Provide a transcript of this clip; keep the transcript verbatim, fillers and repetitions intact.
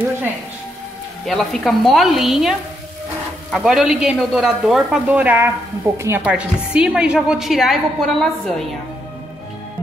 Viu, gente? Ela fica molinha. Agora eu liguei meu dourador pra dourar um pouquinho a parte de cima e já vou tirar e vou pôr a lasanha.